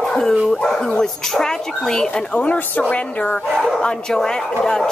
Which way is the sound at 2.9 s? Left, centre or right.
Left.